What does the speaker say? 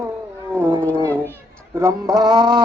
Rambha.